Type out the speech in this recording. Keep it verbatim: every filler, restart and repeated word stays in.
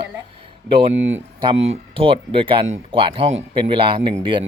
โดนทำโทษโดยการกวาดห้องเป็นเวลาหนึ่งเดือน